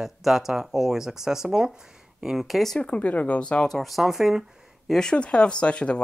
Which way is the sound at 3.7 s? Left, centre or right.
Centre.